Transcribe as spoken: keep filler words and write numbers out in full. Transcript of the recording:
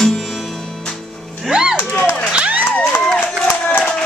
Yeah!